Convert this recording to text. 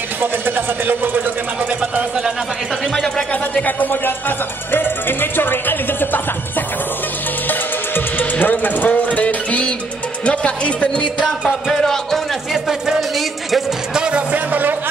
Ritmo despedaza, te lo juego, yo te mando de patadas a la NASA. Esta rima ya fracasa, llega como ya pasa. En hechos reales ya se pasa, saca. Lo mejor de ti, no caíste en mi trampa, pero aún así estoy feliz. Estoy rapeándolo.